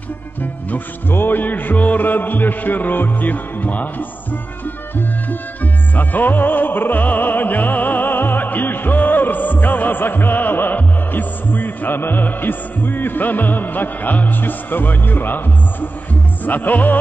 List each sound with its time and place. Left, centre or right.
0.4 s music: left